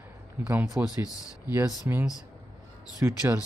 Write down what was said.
Gomphosis. S means sutures.